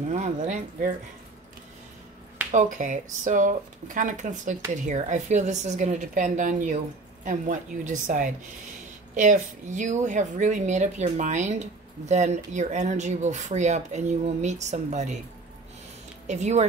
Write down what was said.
No, that ain't very... Okay, so I'm kind of conflicted here. I feel this is going to depend on you and what you decide. If you have really made up your mind, then your energy will free up and you will meet somebody. If you are